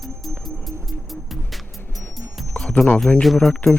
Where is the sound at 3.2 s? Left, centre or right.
Centre.